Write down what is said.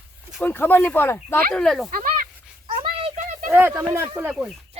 કોઈ ખબર નહીં પડે. દાંતરું લઈ લો. અમારા એ તમે નાટકો લે કોઈ.